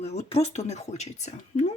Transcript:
От просто не хочеться. Ну,